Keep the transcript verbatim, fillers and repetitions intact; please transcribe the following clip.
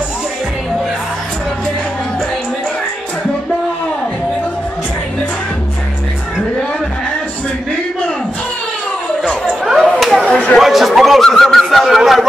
The Mob. Rihanna Ashley Nima. Righteous Promotions every Saturday night.